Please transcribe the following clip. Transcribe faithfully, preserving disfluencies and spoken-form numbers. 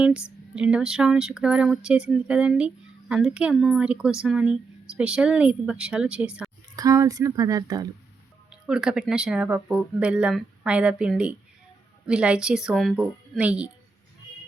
Friends, రెండవ శ్రావణ శుక్రవారం వచ్చేసింది కదండి. అందుకే అమ్మవారి కోసమని స్పెషల్ నేతి భక్ష్యాలు చేస్తాం. కావలసిన పదార్థాలు: ఉడకపెట్టిన శనగపప్పు, బెల్లం, మైదాపిండి, విలాయిచీ సోంపు, నెయ్యి.